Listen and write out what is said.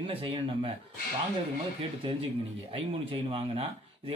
என்ன செய்யணும், நம்ம வாங்குறதுக்கு முதல்ல கேட்டு தெரிஞ்சுக்கங்க. நீங்கள் ஐம்பொன் செயின் வாங்கினா இது.